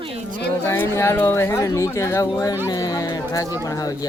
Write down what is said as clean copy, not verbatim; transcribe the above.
તો કાંઈ નહીં, હાલો હવે છે ને નીચે જવું હોય ને થાકી પણ આવી ગયા.